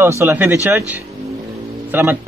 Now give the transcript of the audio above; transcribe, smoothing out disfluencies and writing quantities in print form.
Sola Fide Church. Selamat.